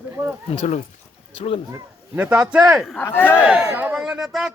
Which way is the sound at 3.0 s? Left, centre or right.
Left.